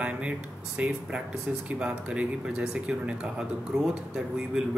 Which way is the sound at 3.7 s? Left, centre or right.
Centre.